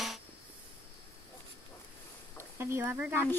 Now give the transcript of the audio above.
Have you ever gotten